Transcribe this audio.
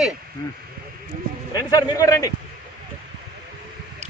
రండి సార్, మీరు కూడా రండి.